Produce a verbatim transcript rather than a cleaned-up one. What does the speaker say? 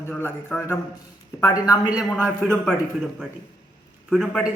যেন লাগে, কারণ এটা পার্টির নাম নিলে মনে হয় freedom party, freedom party, freedom party.